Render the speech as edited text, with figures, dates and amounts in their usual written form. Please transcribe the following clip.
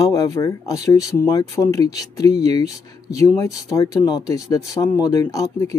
However, as your smartphone reaches 3 years, you might start to notice that some modern applications